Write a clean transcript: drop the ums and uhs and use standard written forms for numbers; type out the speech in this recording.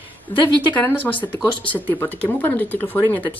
Δεν βγήκε κανένας μας θετικός σε τίποτα και μου είπαν ότι κυκλοφορεί μια τέτοια.